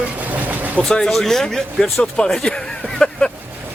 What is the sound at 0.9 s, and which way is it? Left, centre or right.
Speech, centre.